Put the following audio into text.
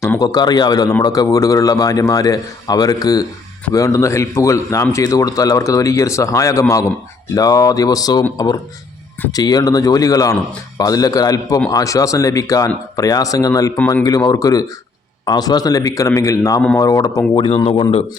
നമുക്കൊക്കെ അറിയാമല്ലോ, നമ്മുടെയൊക്കെ വീടുകളിലുള്ള ഭാര്യമാരെ അവർക്ക് വേണ്ടുന്ന ഹെൽപ്പുകൾ നാം ചെയ്തു കൊടുത്താൽ അവർക്കത് വലിയൊരു സഹായകമാകും. എല്ലാ ദിവസവും അവർ ചെയ്യേണ്ടുന്ന ജോലികളാണ്. അപ്പോൾ അതിലൊക്കെ അല്പം ആശ്വാസം ലഭിക്കാൻ, പ്രയാസങ്ങൾ അല്പമെങ്കിലും അവർക്കൊരു ആശ്വാസം ലഭിക്കണമെങ്കിൽ നാമും അവരോടൊപ്പം കൂടി നിന്നുകൊണ്ട്.